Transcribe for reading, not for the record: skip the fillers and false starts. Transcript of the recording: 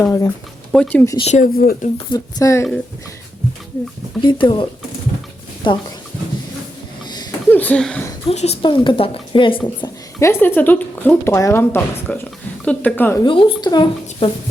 Зараз. Потім ще в це відео. Так. Ну, це наша спаленка. Так, лестница. Лестница тут крута, я вам так скажу. Тут така люстра, типа.